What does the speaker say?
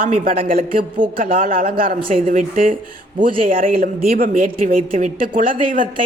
சாமி படங்களுக்கு பூக்களால் அலங்காரம் செய்துவிட்டு பூஜை அறையிலும் தீபம் ஏற்றி வைத்துவிட்டு குலதெய்வத்தை.